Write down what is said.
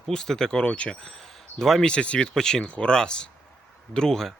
Пустите, короче, 2 місяці відпочинку. Раз. Друге.